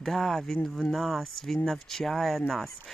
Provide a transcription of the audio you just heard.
Да, він в нас, він навчає нас.